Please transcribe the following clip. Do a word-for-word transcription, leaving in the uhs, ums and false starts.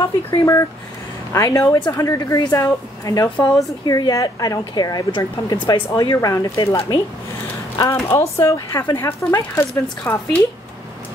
Coffee creamer. I know it's a hundred degrees out. I know fall isn't here yet. I don't care. I would drink pumpkin spice all year round if they'd let me. Um, also, half and half for my husband's coffee.